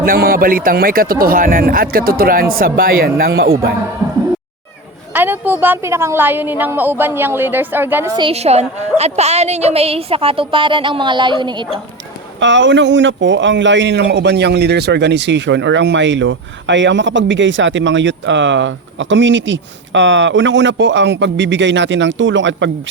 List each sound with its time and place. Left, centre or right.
0.0 s speech: right
5.1 s a woman's voice: centre
8.2 s a woman's voice: right
12.4 s a man's voice: right